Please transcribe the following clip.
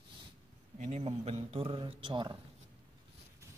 Ini membentur cor.